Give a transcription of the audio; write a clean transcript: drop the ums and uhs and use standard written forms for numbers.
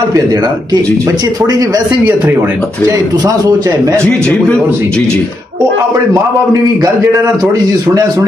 پیا دینا کہ بچے تھوڑے جے ویسے وی اتھرے ہونے، چاہے تساں سو، چاہے میں، جی، جی، بالکل۔ کوئی ہور سی۔ جی، جی۔ او اپنے ماں باپ نی وی گل جیڑا نا تھوڑی جی سنیا سنیا۔